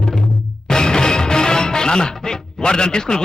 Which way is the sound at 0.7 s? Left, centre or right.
Left.